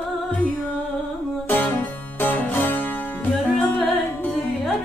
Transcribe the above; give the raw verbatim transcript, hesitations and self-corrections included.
Yara bende.